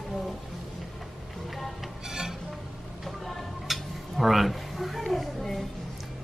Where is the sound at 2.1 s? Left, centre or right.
Centre.